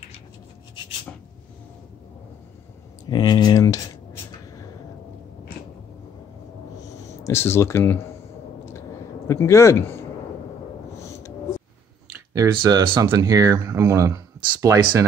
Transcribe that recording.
And this is looking good. There's something here I'm going to splice in.